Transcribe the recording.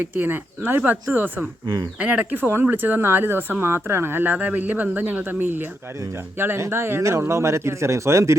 വ്യക്തിനെ എന്നാൽ 10 ദിവസം, അതിനിടയ്ക്ക് ഫോൺ വിളിച്ചത് 4 ദിവസം മാത്രമാണ്. അല്ലാതെ വലിയ ബന്ധം ഞങ്ങൾ തമ്മിൽ ഇല്ല. ഇയാൾ എന്താ ഇങ്ങനെയുള്ളവന്മാരെ തിരിച്ചറിയും, സ്വയം.